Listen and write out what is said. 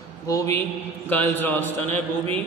वो भी गाइल्स रॉल्स्टन है, वो भी।